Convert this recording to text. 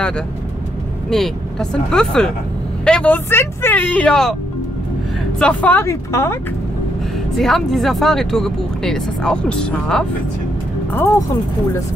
Pferde. Nee, das sind Büffel. Hey, wo sind wir hier? Safari-Park? Sie haben die Safari-Tour gebucht. Nee, ist das auch ein Schaf? Auch ein cooles.